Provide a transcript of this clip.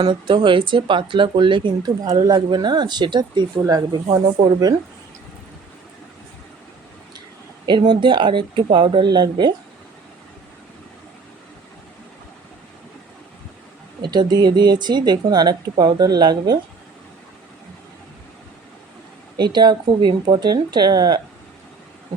ঘনত্ব হয়েছে। পাতলা করলে কিন্তু ভালো লাগবে না, আর সেটা তেতো লাগবে, ঘন করবেন। এর মধ্যে আর একটু পাউডার লাগবে, এটা দিয়ে দিয়েছি। দেখুন আর একটু পাউডার লাগবে, এটা খুব ইম্পর্টেন্ট।